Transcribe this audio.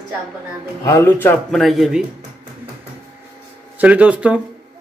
चाप बना देंगे। आलू चाप बनाइए अभी। चलिए दोस्तों।